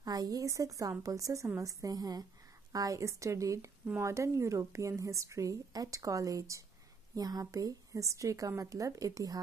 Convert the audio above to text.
आइए इस एग्जाम्पल से समझते हैं। I studied modern European history at college. यहाँ पे हिस्ट्री का मतलब इतिहास।